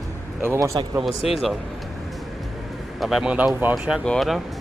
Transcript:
Eu vou mostrar aqui pra vocês, ó. Ela vai mandar o voucher agora.